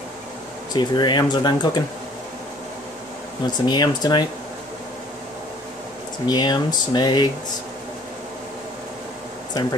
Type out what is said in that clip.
See if your yams are done cooking. Want some yams tonight? Some yams, some eggs. Some.